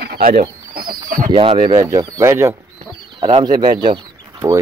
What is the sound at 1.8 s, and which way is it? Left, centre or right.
Speech, right.